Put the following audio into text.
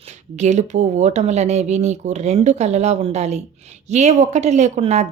గెలుపు ఓటములనేవి నీకు రెండు కళ్ళలా ఉండాలి. ఏ ఒక్కటి లేకున్నా.